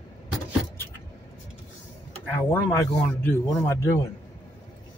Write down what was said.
Now, what am I going to do? What am I doing?